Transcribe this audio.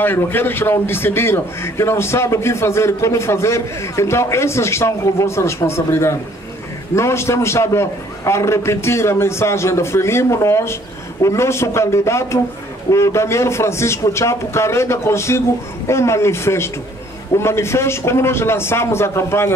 Aqueles que não decidiram, que não sabem o que fazer, como fazer, então essas que estão com vossa responsabilidade. Nós temos estado a repetir a mensagem da Frelimo, o nosso candidato, o Daniel Francisco Chapo, carrega consigo um manifesto. O manifesto, como nós lançamos a campanha.